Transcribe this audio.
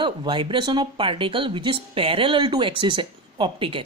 Vibration of particle which is parallel to axis, optic.